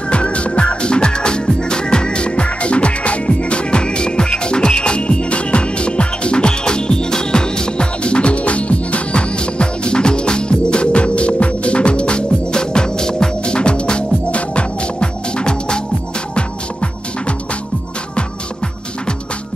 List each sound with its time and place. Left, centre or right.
0.1 s music: left